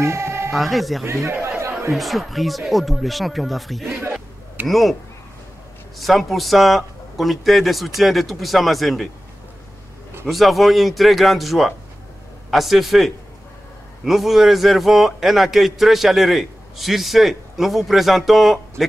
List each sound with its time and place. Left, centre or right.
0.0 s music: right
0.5 s a man's voice: centre
1.0 s speech: right
1.9 s a man's voice: centre
5.9 s a man's voice: centre
10.2 s a man's voice: centre